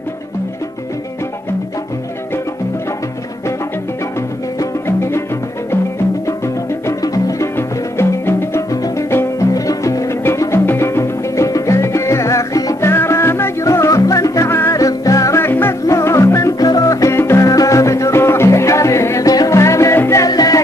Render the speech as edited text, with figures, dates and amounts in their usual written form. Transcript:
قلبي يا أخي ترى مجروح، ما انت عارف تراك مسموح، منك روحي ترى بتروح. حبيبي وين.